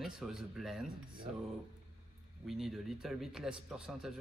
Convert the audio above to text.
So the blend. So we need a little bit less percentage.